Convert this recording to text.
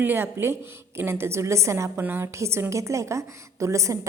आपले की नंतर जो लसण आपण ठेचून घेतला आहे का तो लसण.